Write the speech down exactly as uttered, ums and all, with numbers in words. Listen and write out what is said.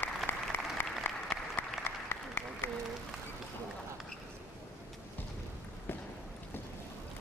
嗰個。